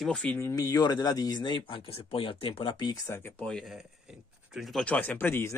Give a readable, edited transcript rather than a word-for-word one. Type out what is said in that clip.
Film, il migliore della Disney, anche se poi al tempo era Pixar, che poi in tutto ciò è sempre Disney.